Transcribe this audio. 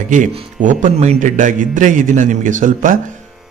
Open minded ಆಗಿದ್ದರೆ ಈ ದಿನ ನಿಮಗೆ ಸ್ವಲ್ಪ.